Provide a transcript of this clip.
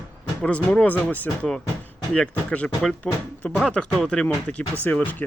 Розморозилося, то, як то каже, то багато хто отримав такі посилочки.